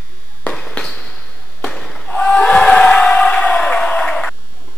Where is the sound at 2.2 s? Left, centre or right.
Centre.